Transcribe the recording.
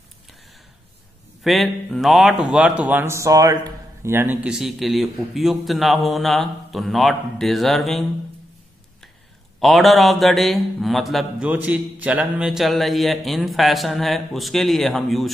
फिर not worth one salt, यानी किसी के लिए उपयुक्त ना होना, तो not deserving. Order of the day मतलब जो चीज चलन में चल रही है, इन फैशन है, उसके लिए हम यूज।